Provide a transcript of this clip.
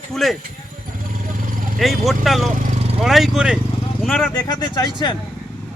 তুলে এই ভোটটা লড়াই করে ওনারা দেখাতে চাইছেন।